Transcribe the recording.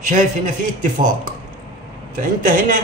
شايف هنا في اتفاق، فانت هنا.